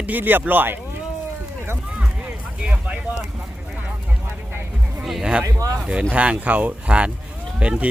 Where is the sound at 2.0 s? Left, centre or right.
Centre.